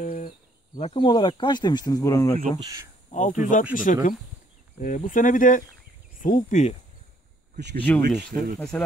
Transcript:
Rakım olarak kaç demiştiniz buranın rakımı? 660. 660 rakım. Bu sene bir de soğuk bir Kış yıl geçti. Evet. Mesela.